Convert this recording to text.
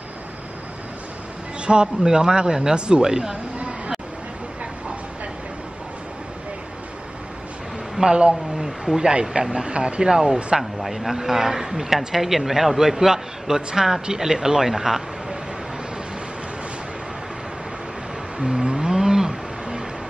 ชอบเนื้อมากเลยเนื้อสวย มาลองภูใหญ่กันนะคะที่เราสั่งไว้นะคะมีการแช่เย็นไว้ให้เราด้วยเพื่อรสชาติที่อร่อยนะคะ